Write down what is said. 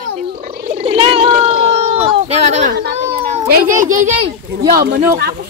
Hello! Diba, tama. JJ, JJ! Yo, manok!